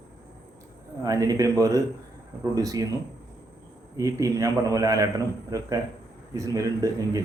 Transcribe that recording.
Antony Perumbavoor produce ചെയ്യുന്നു. ഈ team ഞാൻ പറഞ്ഞ പോലെ ലാലേട്ടനും ഇവരൊക്കെ ഈ സിനിമയിലുണ്ട് എങ്കിൽ.